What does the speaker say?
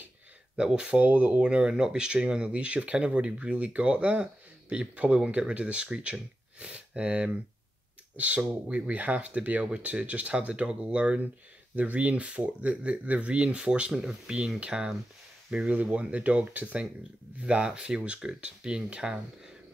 that will follow the owner and not be straining on the leash, you've kind of already really got that, but you probably won't get rid of the screeching. So we have to be able to just have the dog learn the reinforcement of being calm. We really want the dog to think that feels good, being calm.